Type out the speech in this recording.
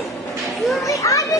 Really, I